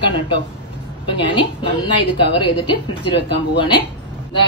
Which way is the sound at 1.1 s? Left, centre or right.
Centre.